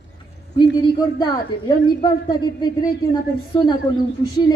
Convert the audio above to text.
Quindi ricordatevi, ogni volta che vedrete una persona con un fucile